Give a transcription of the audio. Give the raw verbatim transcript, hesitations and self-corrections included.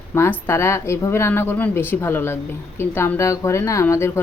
মাছ, তারা এভাবে রান্না করবেন, বেশি ভালো লাগবে। কিন্তু আমরা ঘরে না, আমাদের ঘরে।